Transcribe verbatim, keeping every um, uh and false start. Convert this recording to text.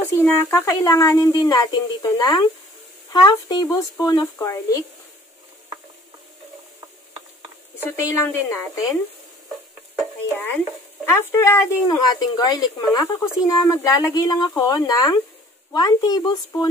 Kusina, kakailanganin din natin dito ng half tablespoon of garlic. Isute lang din natin. Ayan. After adding ng ating garlic, mga kakusina, maglalagay lang ako ng one tablespoon.